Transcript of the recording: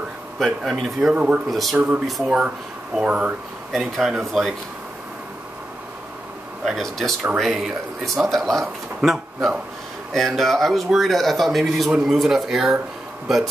But I mean, if you ever worked with a server before or any kind of like, I guess, disk array, it's not that loud. No. No. And I was worried, I thought maybe these wouldn't move enough air, but